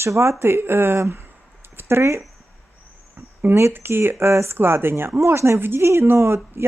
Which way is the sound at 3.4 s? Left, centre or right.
Right.